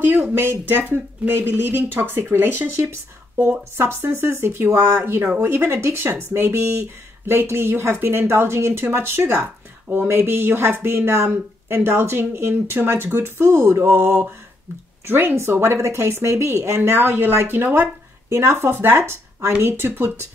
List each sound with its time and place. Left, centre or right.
0.0 s speech: right
16.9 s speech: right